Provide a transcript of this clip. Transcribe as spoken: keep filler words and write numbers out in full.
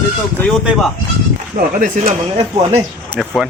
Dito, sayote ba? No, kani sila mga F one eh. F one.